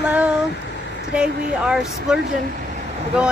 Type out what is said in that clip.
Hello. Today we are splurging. We're going.